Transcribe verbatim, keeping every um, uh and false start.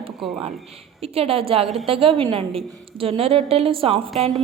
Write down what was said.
కలుపుకోవాలి. ఇక్కడ జాగ్రత్తగా వినండి, జొన్న రొట్టెలు సాఫ్ట్ అండ్.